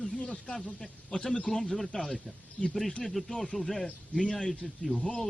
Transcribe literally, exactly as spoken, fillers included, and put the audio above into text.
Розказувати. Оце ми кругом зверталися. І прийшли до того, що вже міняються ці голови.